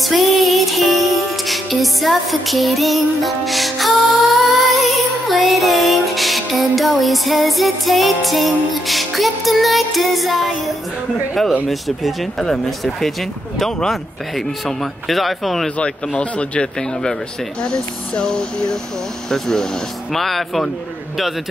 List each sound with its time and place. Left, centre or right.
0.0 s music: centre
11.7 s speech: centre
16.2 s speech: left; by 20.6 s centre